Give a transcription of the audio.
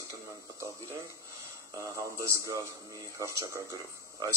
Մենք մտադիր ենք հանդես գալ մի հռչակագրով։ Այս